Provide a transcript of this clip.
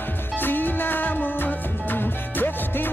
Sea lime woman, dressed in.